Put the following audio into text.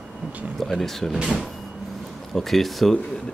Okay. The eyelid swelling. Okay, so.